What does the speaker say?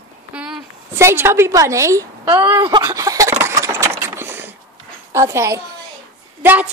Say chubby bunny. Okay. That's